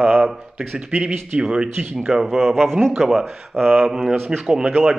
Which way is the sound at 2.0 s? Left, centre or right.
Centre.